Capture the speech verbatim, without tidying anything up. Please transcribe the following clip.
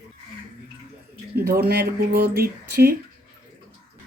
ধনের গুঁড়ো দিচ্ছি।